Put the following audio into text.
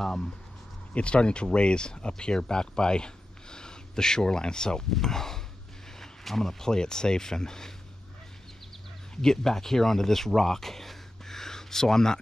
It's starting to raise up here back by the shoreline, so I'm gonna play it safe and get back here onto this rock so I'm not